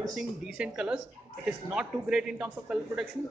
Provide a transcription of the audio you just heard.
Producing decent colors. It is not too great in terms of color production.